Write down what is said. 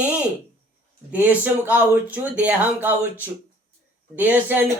దేశం కావచ్చు, దేహం కావచ్చు, దేశాన్ని.